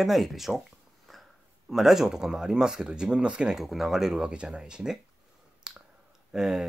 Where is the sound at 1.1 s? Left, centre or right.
Centre.